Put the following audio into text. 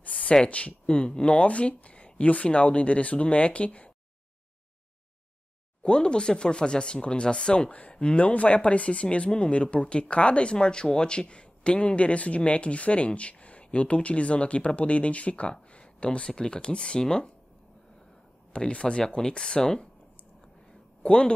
719 e o final do endereço do MAC. Quando você for fazer a sincronização, não vai aparecer esse mesmo número, porque cada smartwatch tem um endereço de MAC diferente. Eu estou utilizando aqui para poder identificar. Então você clica aqui em cima para ele fazer a conexão. Quando